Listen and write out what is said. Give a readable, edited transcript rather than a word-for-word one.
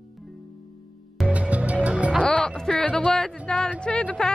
Oh, through the woods and down and through the path.